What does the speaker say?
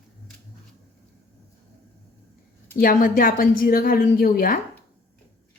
यामध्ये आपण जिरं घालून घेऊया.